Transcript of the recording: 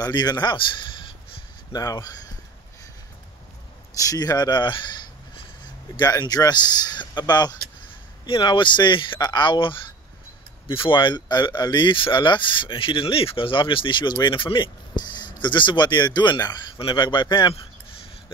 Leaving the house. Now, she had gotten dressed about, I would say an hour before I left, and she didn't leave because obviously she was waiting for me. Because this is what they are doing now. Whenever I go by Pam,